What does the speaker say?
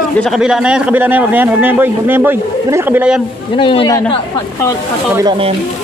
Diyan sa kabila na yan, sa kabila na yan. Wag na yan, wag na yan, boy. Wag na yan, boy. Diyan na sa kabila yan. Yun na, yun na, yun na. Sa kabila na yan.